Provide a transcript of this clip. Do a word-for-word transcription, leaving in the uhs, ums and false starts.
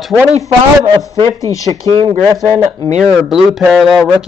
twenty-five of fifty, Shaquem Griffin, mirror blue parallel rookie.